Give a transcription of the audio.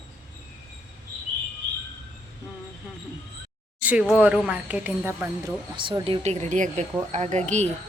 ಶಿವು ಅವರು ಮಾರ್ಕೆಟಿಂದ ಬಂದರು. ಸೊ ಡ್ಯೂಟಿಗೆ ರೆಡಿ ಆಗಬೇಕು, ಹಾಗಾಗಿ.